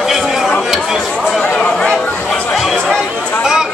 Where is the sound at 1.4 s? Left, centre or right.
Left.